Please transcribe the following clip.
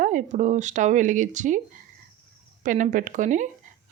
ఇప్పుడు స్టవ్ వెలిగించి పెనం పెట్టుకొని.